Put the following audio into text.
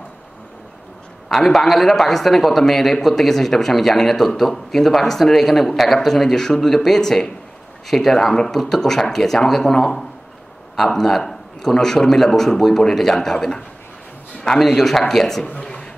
আমি বাঙালিরা পাকিস্তানে কত মেয়ে রেপ করতে গেছে সেটা অবশ্য আমি জানি না তথ্য, কিন্তু পাকিস্তানের এখানে ৭১ সনে যে সুযোগ পেয়েছে সেটার আমরা প্রত্যক্ষ সাক্ষী আছি। আমাকে কোনো আপনার কোনো শর্মিলা বসুর বই পড়ে এটা জানতে হবে না, আমি নিজেও সাক্ষী আছি।